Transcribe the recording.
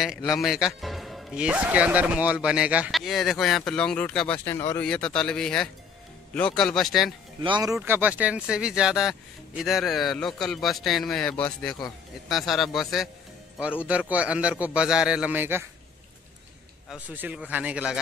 लम्बे का, ये इसके अंदर मॉल बनेगा। ये देखो यहाँ पे लॉन्ग रूट का बस स्टैंड, और ये तो तले भी है local bus stand. Long route का बस स्टैंड से भी ज़्यादा इधर local bus stand में है बस। देखो इतना सारा बस है, और उधर को अंदर को बाजार है लम्बे का। अब सुशील को खाने के लगा।